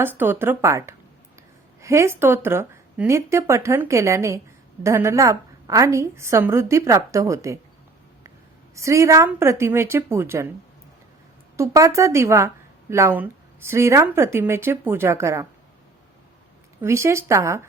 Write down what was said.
स्तोत्र पाठ. हे स्तोत्र नित्य पठण केल्याने धनलाभ आणि समृद्धी प्राप्त होते. श्रीराम प्रतिमेचे पूजन. तुपाचा दिवा लावून श्रीराम प्रतिमेचे पूजा करा. विशेषतः.